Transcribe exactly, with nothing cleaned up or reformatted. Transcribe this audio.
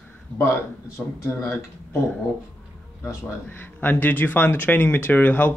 But something like pop. That's why. And did you find the training material helpful?